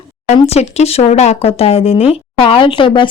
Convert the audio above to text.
ಒಂದ್ ಚಿಟ್ಕಿ ಸೋಡಾ ಹಾಕೋತಾ ಇದ್ದೀನಿ. ಕಾಲ್ ಟೇಬಲ್.